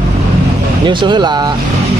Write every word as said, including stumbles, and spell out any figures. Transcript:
Nyusu heula.